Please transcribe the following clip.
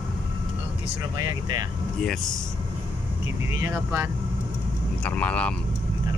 Oke, Surabaya kita ya. Yes. Kedirinya kapan? Ntar malam. Ntar.